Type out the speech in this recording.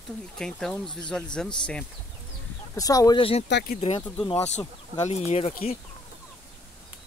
E quem estão nos visualizando sempre. Pessoal, hoje a gente está aqui dentro do nosso galinheiro aqui.